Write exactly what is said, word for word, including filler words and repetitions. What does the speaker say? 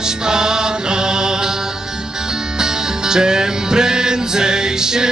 Pana. Czym prędzej się.